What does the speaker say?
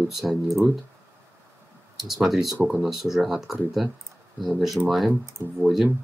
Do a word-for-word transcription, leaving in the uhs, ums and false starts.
Эволюционирует. Смотрите, сколько у нас уже открыто. Нажимаем, вводим.